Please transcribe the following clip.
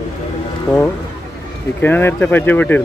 അപ്പോൾ ഇക്കനെ നേരത്തെ പരിചയപ്പെട്ടിരുന്നു.